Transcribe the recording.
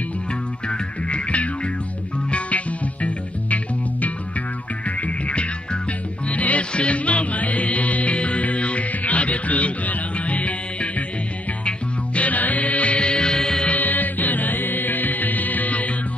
እኔስ ማማዬ አቤቱ ገላዬ ገላዬ ገላዬ።